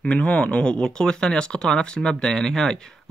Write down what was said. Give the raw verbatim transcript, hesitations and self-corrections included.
من هون، والقوة الثانية اسقطها على نفس المبدأ، يعني هاي.